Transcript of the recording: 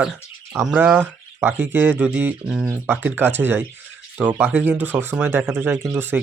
আমরা পাখিকে যদি পাখির কাছে যাই, তো পাখি কিন্তু সবসময় দেখাতে চাই কিন্তু সে।